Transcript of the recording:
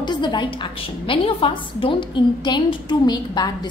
What is the right action? Many of us don't intend to make bad